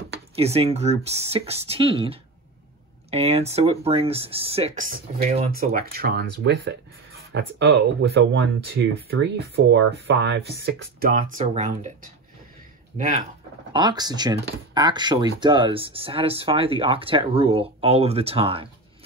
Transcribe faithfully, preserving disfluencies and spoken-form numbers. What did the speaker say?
is in group sixteen, and so it brings six valence electrons with it. That's O with a one, two, three, four, five, six dots around it. Now, oxygen actually does satisfy the octet rule all of the time.